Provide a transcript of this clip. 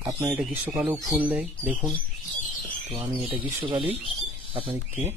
আপনার এটা গ্রীষ্মকালেও ফুল দেয়, দেখুন। তো আমি এটা গ্রীষ্মকালেই আপনাদেরকে।